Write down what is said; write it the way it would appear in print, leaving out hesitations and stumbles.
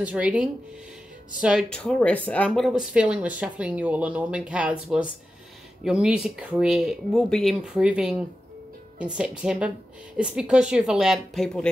Reading. So Taurus, what I was feeling was shuffling your Lenorman cards was your music career will be improving in September. It's because you've allowed people to